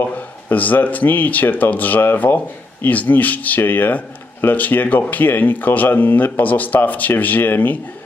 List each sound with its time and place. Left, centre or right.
0.1 s speech: left